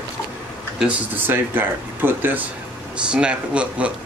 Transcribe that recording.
This is the safeguard. You put this, snap it, look, look.